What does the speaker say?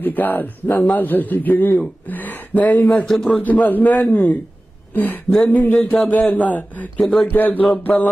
Στην Ανάσταση του Κυρίου. Να είμαστε προετοιμασμένοι. Δεν είναι η ταβέρνα και το κέντρο που.